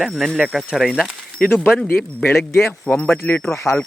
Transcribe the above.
ನನ್ನ ಲೆಕ್ಕಾಚಾರದಿಂದ. ಇದು ಬಂದು ಬೆಳಗ್ಗೆ 9 ಲೀಟ್ರು ಹಾಲು.